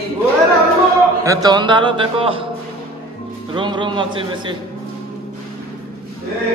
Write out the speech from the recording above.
ଏ ତ ଅନ୍ଧାର ଦେଖ, ରୁମ୍ ରୁମ୍ ଅଛି ବେଶୀ।